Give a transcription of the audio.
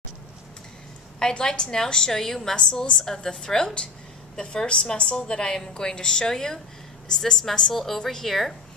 I'd like to now show you muscles of the throat. The first muscle that I am going to show you is this muscle over here.